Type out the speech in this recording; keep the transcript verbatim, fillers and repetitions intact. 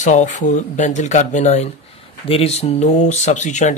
Of benzyl carbanion, there is no substituent.